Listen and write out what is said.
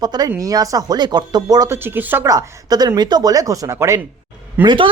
হাসপাতালে নিয়ে আসা হলে কর্তব্যরত চিকিৎসকরা তাদের মৃত বলে ঘোষণা করেন। মৃত।